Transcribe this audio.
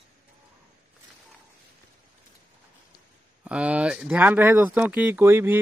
ध्यान रहे दोस्तों कि कोई भी